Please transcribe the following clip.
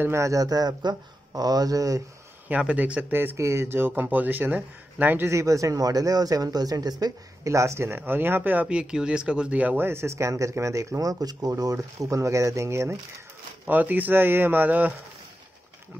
में आ जाता है आपका। और यहाँ पे देख सकते हैं इसकी जो कंपोजिशन है 93% मॉडल है और 7% इस पर इलास्टिन है। और यहाँ पे आप ये क्यूरियस का कुछ दिया हुआ है, इसे स्कैन करके मैं देख लूँगा कुछ कोड वोड कूपन वगैरह देंगे या नहीं। और तीसरा ये हमारा।